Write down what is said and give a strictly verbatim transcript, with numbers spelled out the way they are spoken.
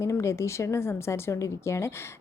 രതീഷേട്ടനും സംസാരിച്ചുകൊണ്ടിരിക്കുകയാണ്.